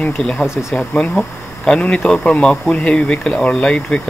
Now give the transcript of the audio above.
के लिहाज से सेहतमंद हो। कानूनी तौर पर माकूल हैवी व्हीकल और लाइट व्हीकल।